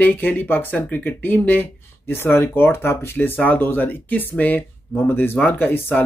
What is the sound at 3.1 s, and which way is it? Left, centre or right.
Speech, left.